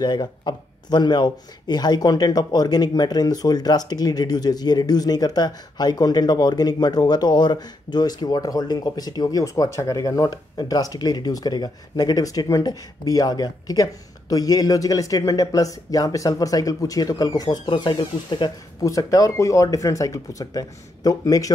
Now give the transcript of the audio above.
जाएगा। अब वन में आओ, a high content of organic matter in the soil drastically reduces, ये रिड्यूस नहीं करता, high content of organic matter होगा तो और जो इसकी water holding capacity होगी उसको अच्छा करेगा, not drastically reduce करेगा। नेगेटिव स्टेटमेंट है, बी आ गया, ठीक है। तो ये इलॉजिकल स्टेटमेंट है। प्लस यहाँ पे सल्फर साइकिल पूछी है तो कल को फॉस्फोरस साइकिल पूछ सकता है और कोई और डिफरेंट साइकिल पूछ सकता है, तो मेक श्योर।